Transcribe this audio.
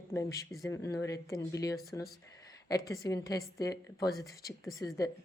Etmemiş bizim Nurettin, biliyorsunuz. Ertesi gün testi pozitif çıktı. Siz de.